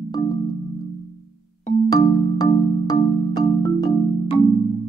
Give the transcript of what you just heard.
(no speech)